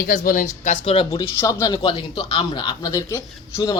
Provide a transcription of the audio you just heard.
কাজ বলেন, কাজ করা বুটিক, সব ধরনের কোয়ালিটি কিন্তু আমরা আপনাদেরকে শুধুমাত্র।